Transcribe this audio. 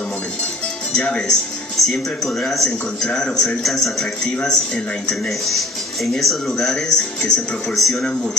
Momento. Ya ves, siempre podrás encontrar ofertas atractivas en la internet, en esos lugares que se proporcionan mucho.